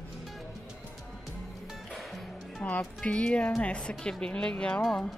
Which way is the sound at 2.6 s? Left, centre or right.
Left.